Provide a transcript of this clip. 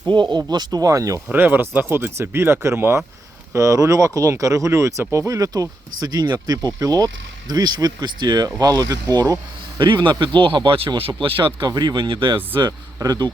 По облаштуванню реверс знаходиться біля керма. Рульова колонка регулюється по вильоту, сидіння типу пілот, дві швидкості валовідбору. Рівна підлога, бачимо, що площадка в рівень іде з редуктором.